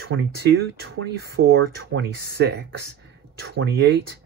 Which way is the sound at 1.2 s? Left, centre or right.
Right.